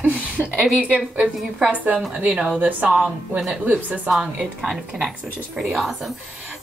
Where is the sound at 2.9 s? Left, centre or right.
Centre.